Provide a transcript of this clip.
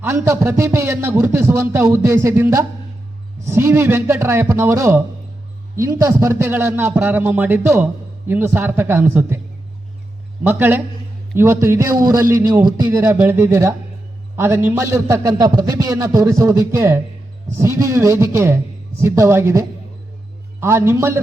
ಅಂಥ ಪ್ರತಿಭೆಯನ್ನು ಗುರುತಿಸುವಂಥ ಉದ್ದೇಶದಿಂದ CV ವೆಂಕಟರಾಯಪ್ಪನವರು ಇಂಥ ಸ್ಪರ್ಧೆಗಳನ್ನು ಪ್ರಾರಂಭ ಮಾಡಿದ್ದು ಇನ್ನು ಸಾರ್ಥಕ ಅನಿಸುತ್ತೆ. ಮಕ್ಕಳೇ, ಇವತ್ತು ಇದೇ ಊರಲ್ಲಿ ನೀವು ಹುಟ್ಟಿದ್ದೀರಾ, ಬೆಳೆದಿದ್ದೀರಾ. ಆದರೆ ನಿಮ್ಮಲ್ಲಿರ್ತಕ್ಕಂಥ ಪ್ರತಿಭೆಯನ್ನು ತೋರಿಸುವುದಕ್ಕೆ CV ವೇದಿಕೆ ಸಿದ್ಧವಾಗಿದೆ. ಆ ನಿಮ್ಮಲ್ಲಿ.